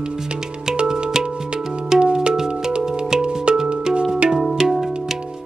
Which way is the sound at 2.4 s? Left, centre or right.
Centre.